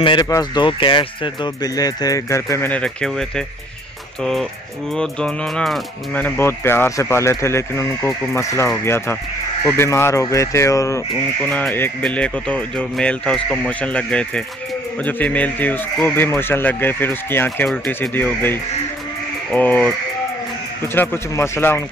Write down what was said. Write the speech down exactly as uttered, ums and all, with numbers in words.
मेरे पास दो कैट्स थे, दो बिल्ले थे, घर पे मैंने रखे हुए थे। तो वो दोनों ना मैंने बहुत प्यार से पाले थे, लेकिन उनको कोई मसला हो गया था, वो बीमार हो गए थे। और उनको ना एक बिल्ले को तो जो मेल था उसको मोशन लग गए थे, और जो फीमेल थी उसको भी मोशन लग गए, फिर उसकी आंखें उल्टी सीधी हो गई और कुछ ना कुछ मसला उनको।